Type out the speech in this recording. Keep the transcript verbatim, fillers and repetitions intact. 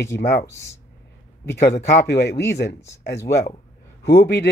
Mickey Mouse because of copyright reasons as well. Who will be the